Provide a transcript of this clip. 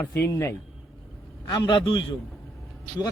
Scene নাই। আমরা দুইজন।